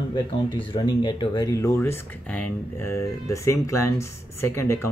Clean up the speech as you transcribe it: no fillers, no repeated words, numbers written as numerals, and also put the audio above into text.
Account is running at a very low risk, and the same client's second account.